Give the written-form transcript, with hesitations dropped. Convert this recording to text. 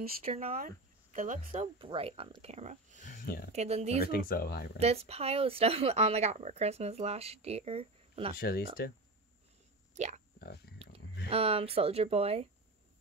Or not. They look so bright on the camera. Yeah. Okay, then these. Everything's so vibrant. This pile of stuff I got for Christmas last year. You show these two? Yeah. Okay. Soldier Boy.